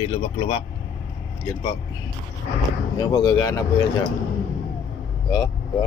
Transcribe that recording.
Lubak-lubak. Yan po. Yan po, gagana po yan siya. Oh, diba?